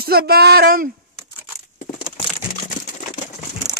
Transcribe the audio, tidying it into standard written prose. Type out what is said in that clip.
The bottom.